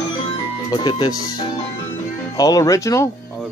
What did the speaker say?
Look at this. All original?